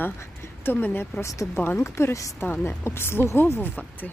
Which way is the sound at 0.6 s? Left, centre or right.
Left.